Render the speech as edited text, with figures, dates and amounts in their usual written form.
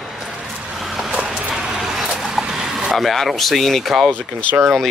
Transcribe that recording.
I mean, I don't see any cause of concern on the